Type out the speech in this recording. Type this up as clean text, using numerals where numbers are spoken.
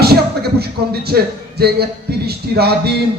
আপনাকে প্রশিক্ষণ দিচ্ছে যে 31টি রাত দিন।